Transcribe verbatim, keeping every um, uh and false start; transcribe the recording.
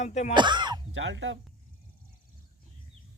মাছ জালটা।